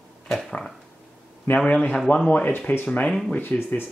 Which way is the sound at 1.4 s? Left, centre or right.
Left.